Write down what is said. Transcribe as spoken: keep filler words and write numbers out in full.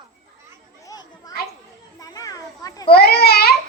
ஒருவர்.